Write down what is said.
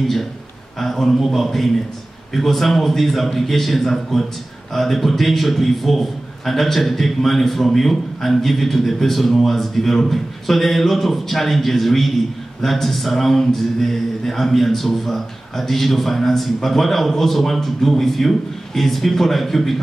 Danger on mobile payments, because some of these applications have got the potential to evolve and actually take money from you and give it to the person who was developing. So there are a lot of challenges really that surround the ambience of digital financing. But what I would also want to do with you is people like you become